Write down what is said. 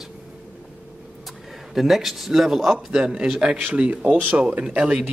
The next level up then is actually also an LED.